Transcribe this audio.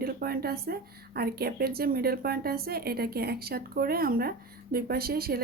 Middle point আছে আর ক্যাপের যে middle point আছে এটাকে একসাথ করে আমরা দুই পাশে সেলাই।